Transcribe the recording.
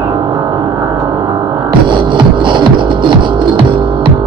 (no speech)